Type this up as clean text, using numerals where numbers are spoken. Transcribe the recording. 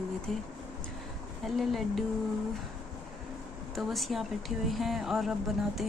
हुए थे। हेलो लड्डू। तो बस यहाँ बैठे हुए हैं और अब बनाते।